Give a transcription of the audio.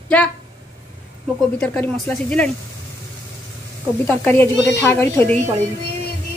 ଯା, ମୋ କୋବି ତରକାରୀ ମସଲା ସିଝିଲାଣି। କୋବି ତରକାରୀ ଆଜି ଗୋଟେ ଠା କରି ଥୋଇ ଦେଇକି ପଳେଇବି।